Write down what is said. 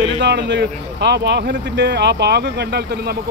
വലുതാണെന്ന് ആ വാഹനത്തിന്റെ ആ ഭാഗം കണ്ടാൽ തന്നെ നമുക്ക്